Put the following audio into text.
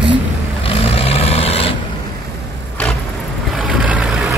(no speech)